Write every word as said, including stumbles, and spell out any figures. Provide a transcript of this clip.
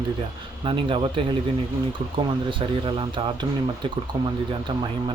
ಬಂದಿದ್ಯಾ? ನಾನು ನಿಂಗೆ ಅವತ್ತೇ ಹೇಳಿದ್ದೀನಿ, ನೀ ಕುಡ್ಕೊಂಬಂದರೆ ಸರಿ ಇರಲ್ಲ ಅಂತ, ಆದರೂ ನೀನು ಮತ್ತೆ ಕುಡ್ಕೊಂಬಂದಿದ್ಯಾ ಅಂತ ಮಹಿಮಾ.